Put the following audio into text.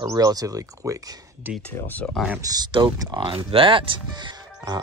A relatively quick detail. So I am stoked on that.